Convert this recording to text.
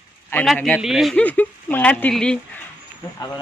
Mengadili. Mengadili.